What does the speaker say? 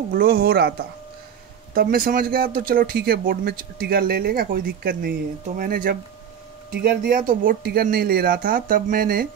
Glow हो रहा था। तब मैं समझ गया तो चलो ठीक है, बोर्ड में ट्रिगर ले लेगा, कोई दिक्कत नहीं है। तो मैंने जब ट्रिगर दिया तो बोर्ड ट्रिगर नहीं ले रहा था। तब मैंने